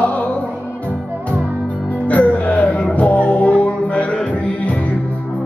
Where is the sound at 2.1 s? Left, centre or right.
Left.